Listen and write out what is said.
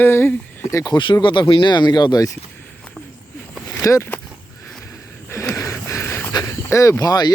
এই খসুর কথা হই না আমি গাও দাইছি। এ ভাই।